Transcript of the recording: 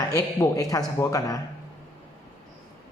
X บวก x transpose ก่อนนะ